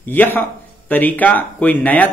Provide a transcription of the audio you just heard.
यह तरीका कोई नया